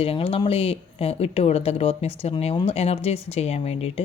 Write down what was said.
നമ്മൾ ഈ ഇട്ട് കൊടുത്ത ഗ്രോത്ത് മിക്സ്ചറിനെ ഒന്ന് എനർജൈസ് ചെയ്യാൻ വേണ്ടിയിട്ട്.